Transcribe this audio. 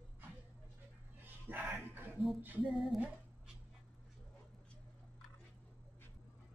야, 이거 못 치네.